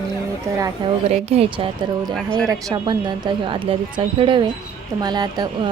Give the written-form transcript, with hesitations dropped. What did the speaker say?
तर राख्या वगैरे घ्यायच्या. तर उद्या आहे रक्षाबंधन, तर ह्यो आदल्या दिवसाचा व्हिडिओ आहे. तुम्हाला आता.